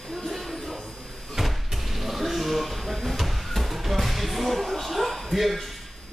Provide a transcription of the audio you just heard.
Хорошо. Рука внизу, вверх.